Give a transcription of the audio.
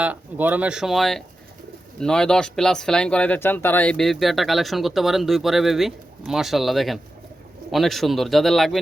গরমের সময় 9-10 plus flying করাইতে চান, তারা এই বেবি পেয়ারটা কালেকশন করতে পারেন। দুই পরে বেবি, মার্শাল্লাহ দেখেন অনেক সুন্দর। যাদের লাগবে।